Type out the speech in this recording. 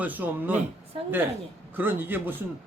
수 없는 네, 상당히. 그런 이게 무슨.